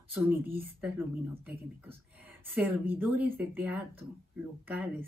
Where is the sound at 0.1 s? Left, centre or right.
Centre.